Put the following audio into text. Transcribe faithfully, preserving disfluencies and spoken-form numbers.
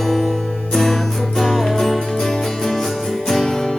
At the past.